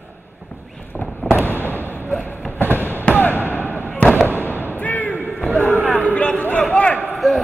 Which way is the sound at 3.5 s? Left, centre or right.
Left.